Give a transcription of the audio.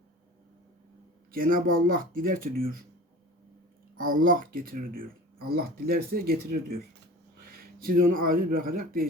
Cenab-ı Allah dilerse diyor. Allah getirir diyor. Allah dilerse getirir diyor. Siz onu aciz bırakacak değilsiniz.